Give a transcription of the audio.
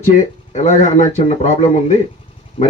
ఎలాగా నాకు చిన్న ప్రాబ్లం ఉంది, మరి.